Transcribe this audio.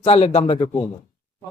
চালের দামটা একটু কম।